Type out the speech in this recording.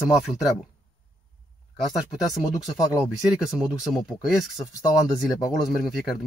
Să mă aflu în treabă. Că asta aș putea să mă duc să fac la o biserică, să mă duc să mă pocăiesc, să stau ani de zile pe acolo, să merg în fiecare duminică.